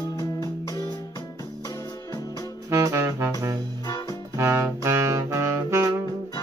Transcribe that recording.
(no speech)